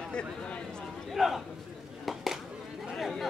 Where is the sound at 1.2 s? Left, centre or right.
Centre.